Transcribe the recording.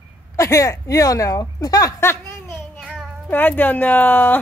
You don't know. I don't know.